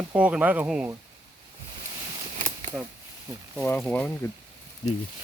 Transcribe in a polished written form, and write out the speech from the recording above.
โผล่ขึ้นมาก็ฮู้ครับ เพราะว่าหัวมันก็ดี